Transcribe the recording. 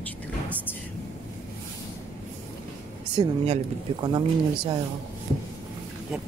14. Сын у меня любит бекон, а мне нельзя его. Я